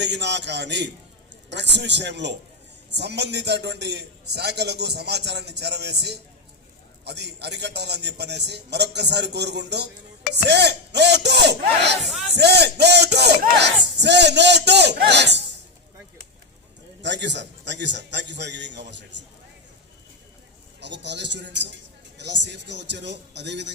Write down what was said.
జరిగినా కానీ డ్రగ్స్ విషయంలో సంబంధితటువంటి శాఖలకు సమాచారాన్ని చేరవేసి అది అరికట్టాలని చెప్పనేసి మరొక్కసారి కోరుకుంటూ, say no to, say no to, say no to. Thank you sir, thank you sir, thank you for giving opportunity sir. Our college students ఎలా సేఫ్గా వచ్చారో అదేవిధంగా.